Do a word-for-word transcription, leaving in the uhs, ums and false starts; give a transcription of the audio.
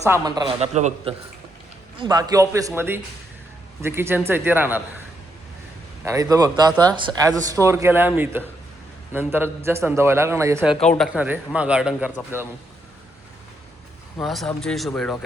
सामान राहणार आपलं फक्त, बाकी ऑफिसमध्ये जे किचनचं आहे ते राहणार. आणि इथं फक्त आता as a store केलं आहे आम्ही इथं. नंतर जास्त दवायला लागणार, हे सगळं काढून टाकणार आहे. मग गार्डन करायचं आपल्याला. मग मग असं आमच्या हिशोब आहे डोक्यात.